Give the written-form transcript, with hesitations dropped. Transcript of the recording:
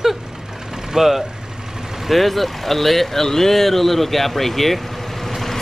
But there's a little gap right here.